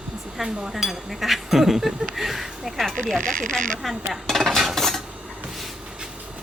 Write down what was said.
สิท่านบอท่านอะไรไหมคะ แม่ค่ะผู้เดียวก็สิท่านบอท่านจ้ะ